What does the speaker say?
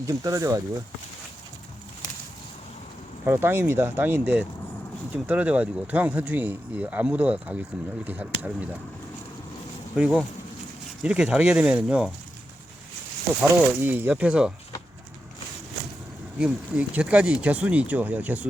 좀 떨어져 가지고요. 바로 땅입니다. 땅인데 좀 떨어져 가지고 토양 선충이 안 묻어 가게끔요. 이렇게 자릅니다. 그리고 이렇게 자르게 되면은요, 또 바로 이 옆에서 지금 이 곁가지 곁순이 있죠. 곁순.